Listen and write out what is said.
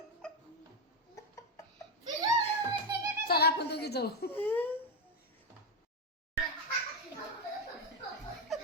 चला, आपण दोघी जाऊ.